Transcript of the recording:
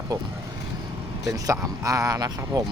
ผม เป็น 3R นะครับผม